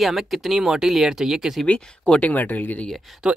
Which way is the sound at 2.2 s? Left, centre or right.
Left.